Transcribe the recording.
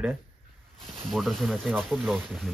है, बॉर्डर से मैचिंग आपको ब्लाउज पीस मिलेगा।